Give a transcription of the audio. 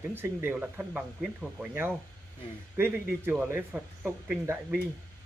Chúng sinh đều là thân bằng quyến thuộc của nhau. Quý vị đi chùa lễ Phật tụng kinh Đại Bi.